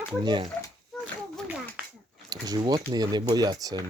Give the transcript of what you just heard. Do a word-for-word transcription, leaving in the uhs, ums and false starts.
Ні. Що бояться? Животные не бояться.